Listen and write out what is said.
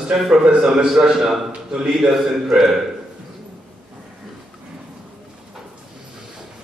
Assistant Professor Ms. Rashna to lead us in prayer.